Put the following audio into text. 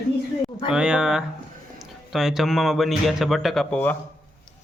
તો અહીંયા જમવામાં બની ગયા છે બટાકા પૌવા.